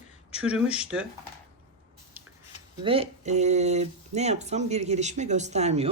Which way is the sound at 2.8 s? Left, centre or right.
Centre.